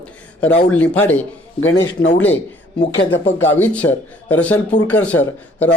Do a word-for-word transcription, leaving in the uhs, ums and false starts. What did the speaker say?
राहुल निफाडे, गणेश नवले, मुख्याध्यापक Gavit sir, रसलपूरकर sir.